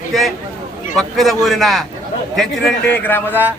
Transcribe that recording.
ಪಕ್ಕದ ಊರಿನ ಕೆಂಚನಹಳ್ಳಿ ಗ್ರಾಮದ.